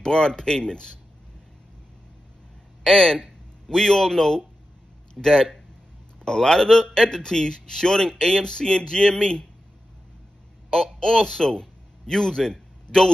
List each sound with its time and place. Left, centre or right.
0.0 s a man's voice: left
2.8 s a man's voice: centre
10.7 s a man's voice: left